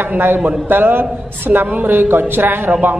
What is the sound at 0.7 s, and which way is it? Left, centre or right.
Speech, right.